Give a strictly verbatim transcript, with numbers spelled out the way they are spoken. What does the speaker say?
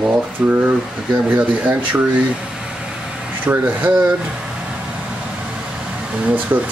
Walk through. Again, we have the entry straight ahead. And let's go.